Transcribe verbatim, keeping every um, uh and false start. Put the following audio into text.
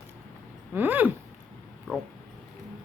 Mm.